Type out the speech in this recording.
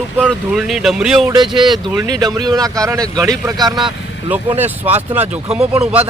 ઉપર ધૂળની ડમરીઓ ઉડે છે. એ ધૂળની ડમરીઓના કારણે ઘણી પ્રકારના લોકોને સ્વાસ્થ્યના જોખમો પણ ઊભા.